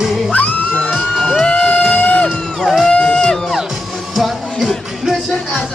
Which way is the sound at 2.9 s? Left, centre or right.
Centre.